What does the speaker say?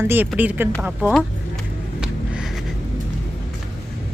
வந்து எப்படி இருக்குன்னு பார்ப்போம்.